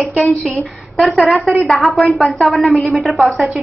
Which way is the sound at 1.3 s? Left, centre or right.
Centre.